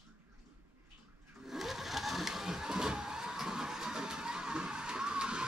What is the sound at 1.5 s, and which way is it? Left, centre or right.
Vehicle, centre.